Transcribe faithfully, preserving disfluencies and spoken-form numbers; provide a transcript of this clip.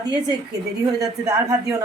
দিয়েছে, দেরি হয়ে যাচ্ছে, আর ভাত দিও না।